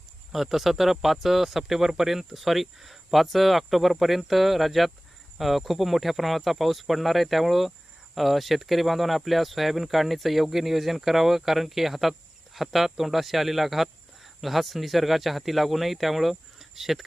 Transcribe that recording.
तसं तर 5 सप्टेंबरपर्यंत, सॉरी, 5 ऑक्टोबरपर्यंत राज्यात खूप मोठ्या प्रमाणाचा पाऊस पडणार आहे. त्यामुळं शेतकरी बांधवांना आपल्या सोयाबीन काढणीचं योग्य नियोजन करावं, कारण की हातात तोंडाशी आलेला घास निसर्गाच्या हाती लागू नये. त्यामुळं.